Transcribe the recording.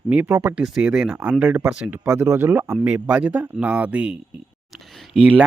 మీ properties ఏదైనా 100% 10 రోజుల్లో అమ్మే బాధ్యత నాది. ఈ.